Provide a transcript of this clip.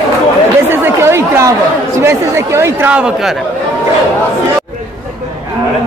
Se tivesse esse aqui eu entrava. Se tivesse esse aqui eu entrava, cara.